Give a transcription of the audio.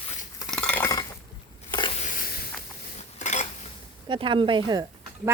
ก็ทำไปเถอะ